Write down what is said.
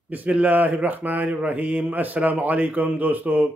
बिस्मिल्लाहिर्रहमानिर्रहीम। अस्सलाम वालेकुम दोस्तों।